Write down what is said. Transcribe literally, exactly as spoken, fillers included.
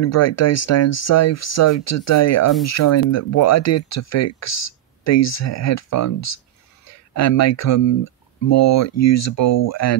A great day, staying safe. So today I'm showing that what I did to fix these headphones and make them more usable and